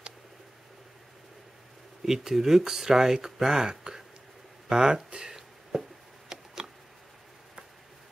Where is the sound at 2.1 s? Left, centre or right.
Centre.